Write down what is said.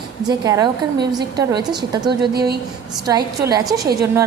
যে ক্যারাওকের মিউজিকটা রয়েছে সেটাতেও যদি ওই স্ট্রাইক চলে আসে, সেই জন্য।